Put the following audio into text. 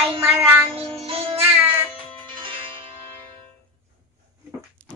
Ay maraming linga.